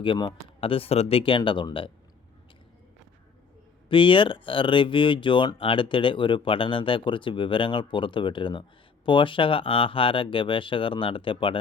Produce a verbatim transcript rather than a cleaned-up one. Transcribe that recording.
അത് ശ്രദ്ധിക്കേണ്ടതുണ്ട്. Peer review John അടുത്തിടെ ഒരു പഠനത്തെക്കുറിച്ച് വിവരങ്ങൾ പുറത്തുവിട്ടിരുന്നു. പോഷക ആഹാര ഗവേഷകർ നടത്തിയ പഠന.